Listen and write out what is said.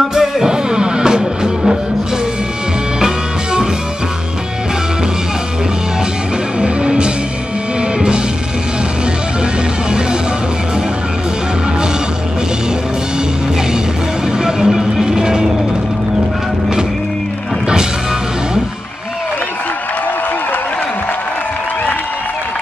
Baby.